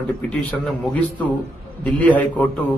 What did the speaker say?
Petition ముగిస్తూ Delhi high court.